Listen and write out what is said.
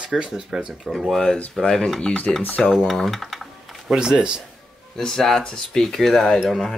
Christmas present from me. It was, but I haven't used it in so long. What is this? That's a speaker that I don't know how